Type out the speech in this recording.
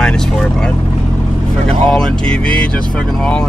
-4, bud. Friggin' hauling TV, just friggin' hauling.